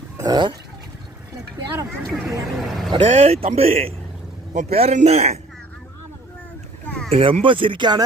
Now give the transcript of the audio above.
அடே தம்பி, உன் பேர் என்ன? ரொம்ப சிரிக்கான.